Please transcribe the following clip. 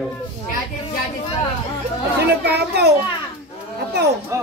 Sino pa, Apo? Apo.